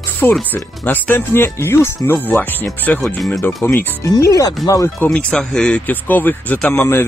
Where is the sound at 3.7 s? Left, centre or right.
Left.